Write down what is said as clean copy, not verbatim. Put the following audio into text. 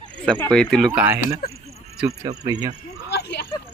सब कोई तो लुकाए हे ना, चुपचाप रहिया।